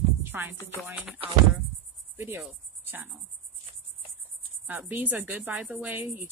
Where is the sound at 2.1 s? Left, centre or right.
Right.